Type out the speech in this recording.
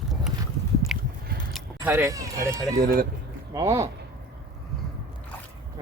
అరే. మామా.